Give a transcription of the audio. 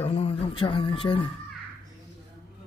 No zoo tshaj seb.